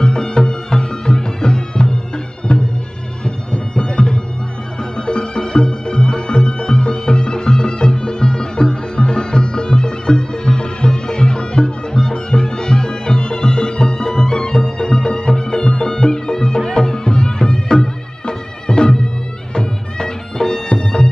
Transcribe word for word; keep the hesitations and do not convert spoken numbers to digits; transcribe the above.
(no speech)